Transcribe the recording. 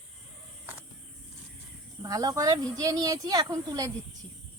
ভালো করে ভিজিয়ে নিয়েছি, এখন তুলে দিচ্ছি।